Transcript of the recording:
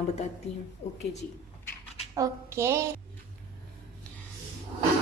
बताती हूँ। ओके जी। ओके।